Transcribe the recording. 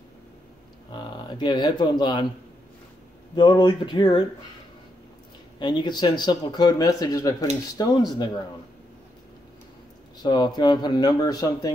If you have headphones on, they'll even hear it. And you can send simple code messages by putting stones in the ground. So if you want to put a number or something,